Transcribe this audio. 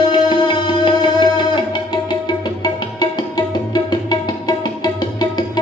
(no speech)